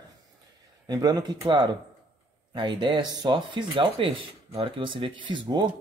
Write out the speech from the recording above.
Lembrando que, claro, a ideia é só fisgar o peixe. Na hora que você vê que fisgou,